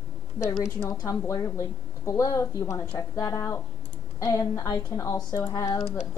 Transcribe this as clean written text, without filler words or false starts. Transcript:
The original Tumblr linked below if you want to check that out. And I can also have the